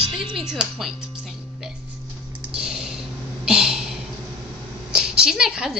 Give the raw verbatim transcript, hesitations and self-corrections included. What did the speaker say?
Which leads me to a point of saying this. She's my cousin.